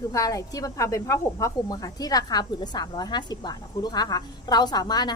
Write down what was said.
คือผ้าอะไรที่มันทำเป็นผ้าห่มผ้าคลุมอะค่ะที่ราคาผืนละ350 บาทนะคุณลูกค้าคะเราสามารถนะ